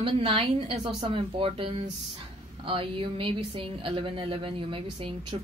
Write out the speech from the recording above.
Number 9 is of some importance. You may be seeing 1111, you may be seeing